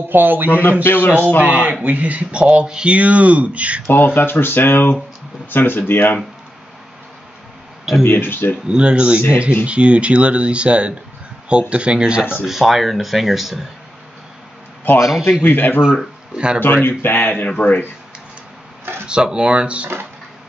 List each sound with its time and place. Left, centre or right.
0.1 s speech: right
0.5 s speech: left
1.4 s speech: right
3.8 s speech: left
8.0 s speech: left
8.6 s speech: centre
12.4 s speech: centre
15.4 s speech: left
16.3 s speech: centre
16.6 s speech: left
19.0 s speech: centre